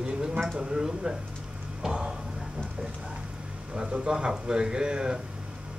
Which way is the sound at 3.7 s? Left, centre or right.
Right.